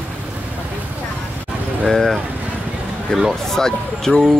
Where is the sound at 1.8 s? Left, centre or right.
Centre.